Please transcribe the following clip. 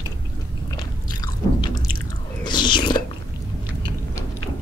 (no speech)